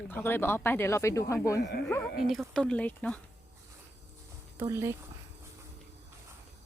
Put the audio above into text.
เขาก็เลยบอกเอาไปเดี๋ยวเราไปดูข้างบน นี่ก็ต้นเล็กเนาะ ต้นเล็ก